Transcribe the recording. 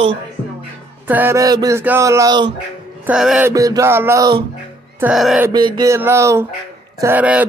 Tell that bitch go low. Tell that bitch drop low. Tell that bitch get low. Tell that.